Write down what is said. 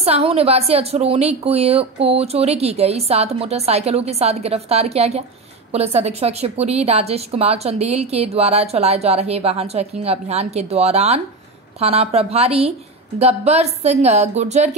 साहू निवासी अछरौनी को चोरी की गई 7 मोटरसाइकिलों के साथ गिरफ्तार किया गया। पुलिस अधीक्षक शिवपुरी राजेश कुमार चंदेल के द्वारा चलाए जा रहे वाहन चेकिंग अभियान के दौरान थाना प्रभारी गब्बर सिंह गुर्जर।